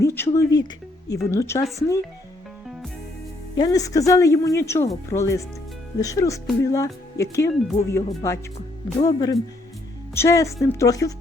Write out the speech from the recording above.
Мій чоловік і водночас ні. Я не сказала йому нічого про лист, лише розповіла, яким був його батько, добрим, чесним, трохи.